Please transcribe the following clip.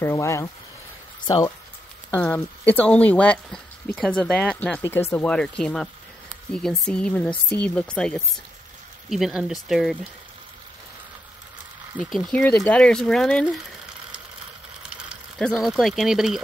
For a while. So it's only wet because of that, not because the water came up. You can see even the seed looks like it's even undisturbed. You can hear the gutters running. Doesn't look like anybody